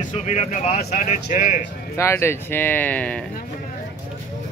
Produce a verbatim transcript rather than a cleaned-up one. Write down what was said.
फिर अपने बात साढ़े छः। साढ़े छः।